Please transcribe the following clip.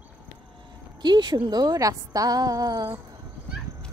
কি সুন্দর রাস্তা।